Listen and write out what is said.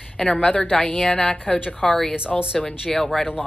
And her mother, Diana Cojocari, is also in jail right along.